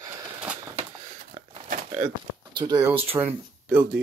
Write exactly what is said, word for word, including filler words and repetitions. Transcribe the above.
Uh, today I was trying to build the